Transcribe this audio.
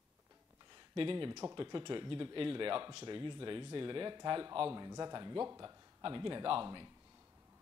Dediğim gibi çok da kötü, gidip 50 liraya, 60 liraya, 100 liraya, 150 liraya tel almayın. Zaten yok da hani yine de almayın.